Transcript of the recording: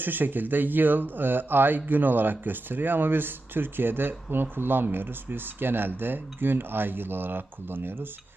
Şu şekilde yıl, ay, gün olarak gösteriyor ama biz Türkiye'de bunu kullanmıyoruz. Biz genelde gün, ay, yıl olarak kullanıyoruz.